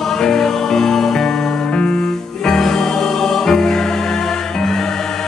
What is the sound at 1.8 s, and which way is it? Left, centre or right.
Music, left.